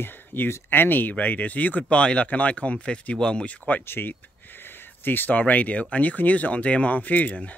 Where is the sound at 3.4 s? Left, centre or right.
Left.